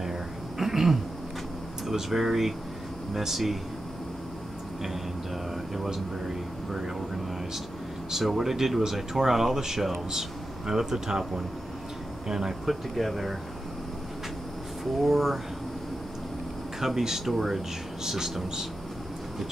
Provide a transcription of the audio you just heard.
There. It was very messy and it wasn't very, very organized. So what I did was I tore out all the shelves. I left the top one, and I put together 4 cubby storage systems that